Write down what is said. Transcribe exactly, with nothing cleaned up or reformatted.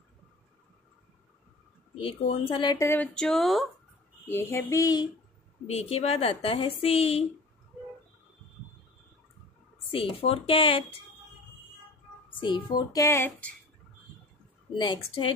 ये कौन सा लेटर है बच्चों? ये है बी। बी के बाद आता है C. C for cat. C for cat. Next है।